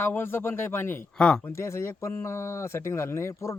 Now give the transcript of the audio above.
आवळचं पण काही पाणी आहे, पण ते असं एक पण सेटिंग झालं नाही पुरं.